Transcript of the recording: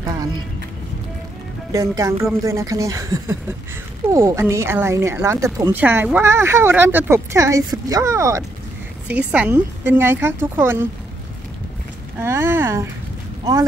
การ เดินกลางร่มด้วยนะคะเนี่ย โอ้อันนี้อะไรเนี่ย ร้านตัดผมชาย ว้าว ร้านตัดผมชายสุดยอด สีสันเป็นไงคะทุกคน อ๋อ